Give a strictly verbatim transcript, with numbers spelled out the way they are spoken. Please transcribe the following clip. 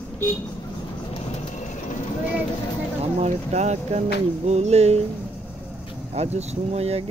আমার টাকা নাই বলে আজ সময়।